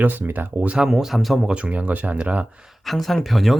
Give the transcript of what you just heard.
이렇습니다. 535, 335가 중요한 것이 아니라 항상 변형.